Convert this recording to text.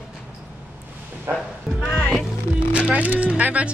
Hi. I brought